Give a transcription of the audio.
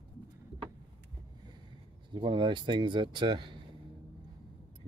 It's one of those things that you